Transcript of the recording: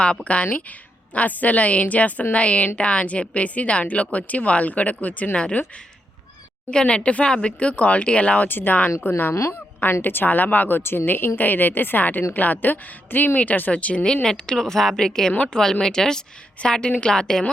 పాప కానీ అస్సలు ఏం చేస్తుందా ఏంటా అని చెప్పేసి దాంట్లోకి వచ్చి వాళ్ళు కూడా కూర్చున్నారు. ఇంకా net fabric quality ఎలా వచ్చిందా అనుకున్నాము, అంటే చాలా బాగా వచ్చింది. ఇంకా ఇదైతే satin cloth 3 metres వచ్చింది. నెట్ ఫ్యాబ్రిక్ ఏమో 12 metres, satin cloth ఏమో.